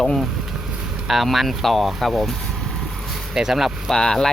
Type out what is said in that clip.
ลง มันต่อครับผม แต่สำหรับไร่